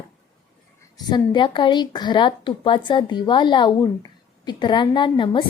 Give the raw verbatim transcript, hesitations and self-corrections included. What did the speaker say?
संध्याकाळी घरात तुपाचा दिवा लावून पितरांना नमस्कार.